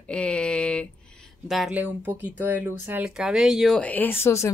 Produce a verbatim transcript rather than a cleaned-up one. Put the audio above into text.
Eh, darle un poquito de luz al cabello. Eso se